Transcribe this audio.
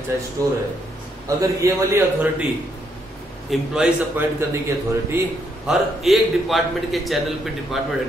चाहे स्टोर है, अगर ये वाली authority, employees appoint करने की अथॉरिटी हर एक डिपार्टमेंट के चैनल पे डिपार्टमेंट।